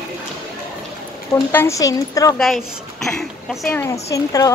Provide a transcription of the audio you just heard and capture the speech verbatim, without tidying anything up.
Puntang sentro, guys. Kasi may sentro.